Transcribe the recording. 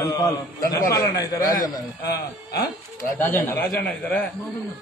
ಧನ್ಪಾಲಣ್ಣ ಇದ್ದಾರೆ, ರಾಜಣ್ಣ ಇದ್ದಾರೆ.